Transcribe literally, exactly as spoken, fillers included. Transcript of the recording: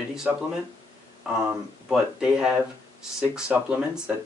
Supplement, um, but they have six supplements that.